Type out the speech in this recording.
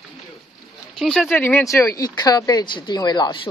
听说这里面只有一棵被指定为老树。